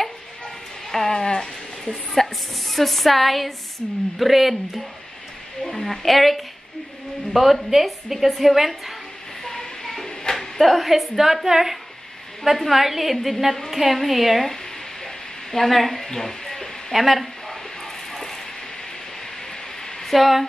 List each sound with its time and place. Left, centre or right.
0.9 s a sound: centre
2.2 s speech: centre
2.7 s a woman's voice: centre
5.7 s a woman's voice: centre
9.4 s a sound: centre
10.9 s a woman's voice: centre
12.5 s a woman's voice: centre
15.5 s a woman's voice: centre
16.9 s a woman's voice: centre
20.1 s speech: centre